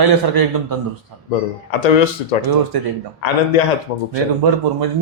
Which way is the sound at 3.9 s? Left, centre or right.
Left.